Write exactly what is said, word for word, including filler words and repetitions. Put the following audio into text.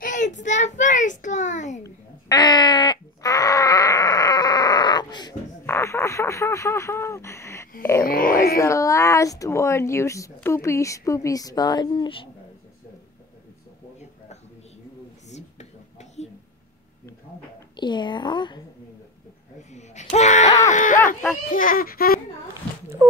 It's the first one. It was the last one, you spoopy, spoopy sponge. Spoopy. Yeah.